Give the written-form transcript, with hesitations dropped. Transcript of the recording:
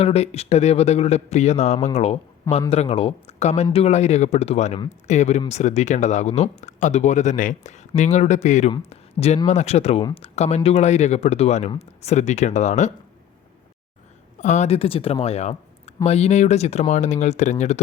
നിങ്ങളുടെ ഇഷ്ടദേവതകളുടെ പ്രിയനാമങ്ങളോ മന്ത്രങ്ങളോ കമൻറ്റുകളായി രേഖപ്പെടുത്തുവാനും ഏവരും ശ്രദ്ധിക്കേണ്ടതാകുന്നു. അതുപോലെ തന്നെ നിങ്ങളുടെ പേരും ജന്മനക്ഷത്രവും കമൻറ്റുകളായി രേഖപ്പെടുത്തുവാനും ശ്രദ്ധിക്കേണ്ടതാണ്. ആദ്യത്തെ ചിത്രമായ മൈനയുടെ ചിത്രമാണ് നിങ്ങൾ തിരഞ്ഞെടുത്തത്.